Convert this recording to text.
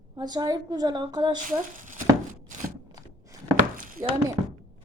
Acayip güzel arkadaşlar. Yani.